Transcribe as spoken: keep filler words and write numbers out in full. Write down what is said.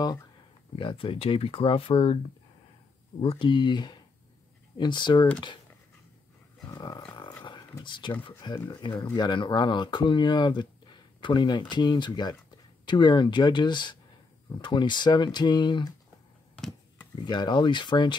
We got the J P Crawford rookie insert. Uh, let's jump ahead here. We got a Ronald Acuna, the twenty nineteens. We got two Aaron Judges from twenty seventeen. We got all these franchise.